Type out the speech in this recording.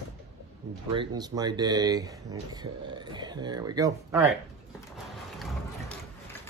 It brightens my day. Okay, there we go. All right.